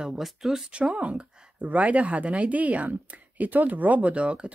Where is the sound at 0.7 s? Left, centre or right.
Right.